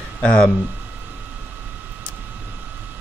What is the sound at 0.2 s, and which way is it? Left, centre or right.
Speech, centre.